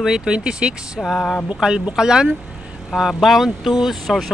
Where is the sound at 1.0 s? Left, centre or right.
Centre.